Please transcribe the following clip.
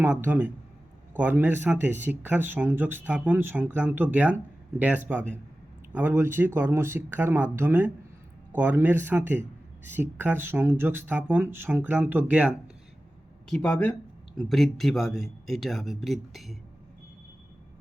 মাধ্যমে কর্মের সাথে শিক্ষার সংযোগ স্থাপন সংক্রান্ত জ্ঞান ড্যাশ পাবে। আবার বলছি, কর্মশিক্ষার মাধ্যমে কর্মের সাথে শিক্ষার সংযোগ স্থাপন সংক্রান্ত জ্ঞান কি পাবে? বৃদ্ধি পাবে। এটা হবে বৃদ্ধি।